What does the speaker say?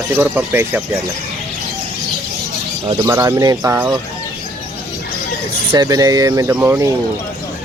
Siguro pang pet shop yan. Dumarami na yung tao. It's 7 a.m. in the morning.